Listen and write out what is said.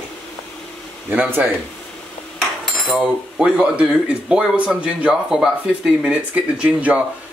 You know what I'm saying? So all you got to do is boil some ginger for about 15 minutes, get the ginger